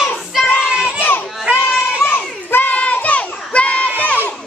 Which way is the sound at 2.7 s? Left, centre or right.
Left.